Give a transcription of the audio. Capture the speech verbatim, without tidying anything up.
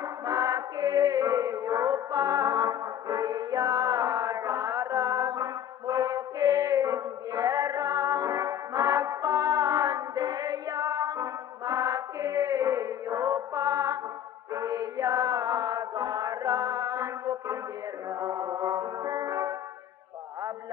Makiupa, iyararan muking biera, magpandeyang makiupa, iyagaran muking biera.